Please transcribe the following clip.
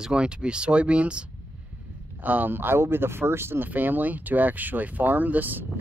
Is going to be soybeans. I will be the first in the family to actually farm this.